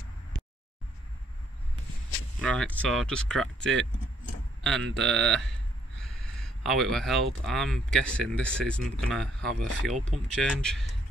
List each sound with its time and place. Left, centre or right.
2.4 s speech: centre
3.3 s speech: right
4.9 s speech: centre
6.0 s a sound: centre
7.4 s speech: centre
9.9 s speech: centre
10.3 s speech: centre